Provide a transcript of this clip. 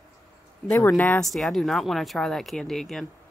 They were nasty. I do not want to try that candy again.